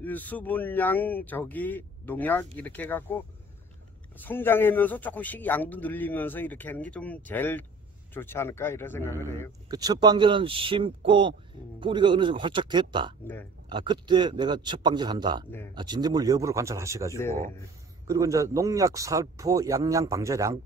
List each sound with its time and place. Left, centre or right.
0.0 s a man's voice: centre
4.2 s a man's voice: centre
9.7 s speech: centre